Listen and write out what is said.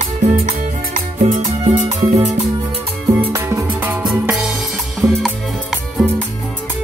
(no speech)